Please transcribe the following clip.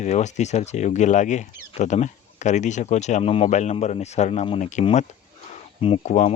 વ્યવસ્થિત સર છે. યોગ્ય લાગે તો તમે ખરીદી શકો છો. એમનો મોબાઈલ નંબર અને સરનામું અને કિંમત મૂકવામાં.